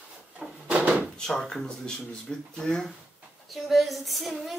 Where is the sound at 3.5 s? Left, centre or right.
Centre.